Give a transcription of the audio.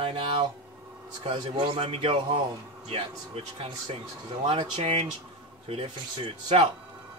Right now, it's because it won't let me go home yet, which kind of stinks, because I want to change to a different suit. So,